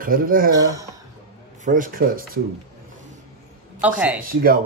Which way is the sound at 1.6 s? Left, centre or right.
Right.